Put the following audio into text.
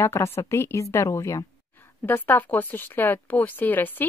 Красоты и здоровья. Доставку осуществляют по всей России.